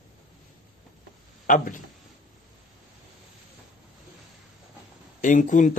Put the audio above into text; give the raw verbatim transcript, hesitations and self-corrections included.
Abdi in kunta.